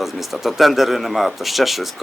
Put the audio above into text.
З міста. То тендери нема, то ще щось.